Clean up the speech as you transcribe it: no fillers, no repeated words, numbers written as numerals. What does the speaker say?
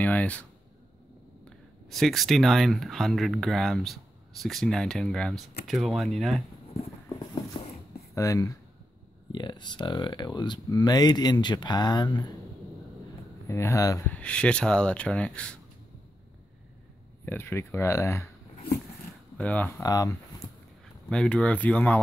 Anyways, 6,900 grams, 6,910 grams, whichever one, you know. And then, yeah, so it was made in Japan. And you have Shitta Electronics. Yeah, it's pretty cool right there. Whatever. Maybe do a review on my